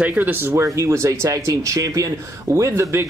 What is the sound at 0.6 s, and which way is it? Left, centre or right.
Speech, right.